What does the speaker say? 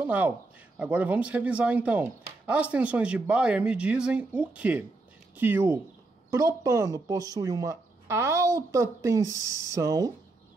Agora vamos revisar então. As tensões de Baeyer me dizem o quê? Que o propano possui uma alta tensão.